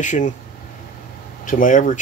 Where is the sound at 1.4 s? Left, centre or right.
Left.